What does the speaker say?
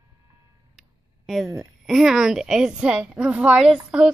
And it said, the fart is so